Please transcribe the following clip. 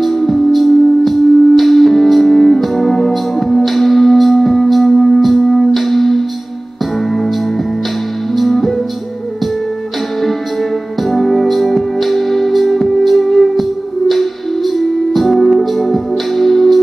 (no speech)